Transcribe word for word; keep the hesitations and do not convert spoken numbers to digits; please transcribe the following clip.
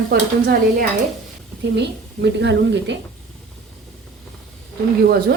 परतून झालेले आहे. इथे मी मीठ घालून घेते. परतून घेऊ अजून.